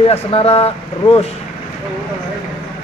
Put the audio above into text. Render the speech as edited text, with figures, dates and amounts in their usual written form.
असणारा रोष.